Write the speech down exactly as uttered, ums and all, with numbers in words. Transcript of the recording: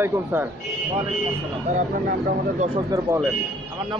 আলাইকুম স্যার। ওয়ালাইকুম আসসালাম। স্যার, আপনার নামটা আমাদের দর্শকদের বলেন। আমার নাম।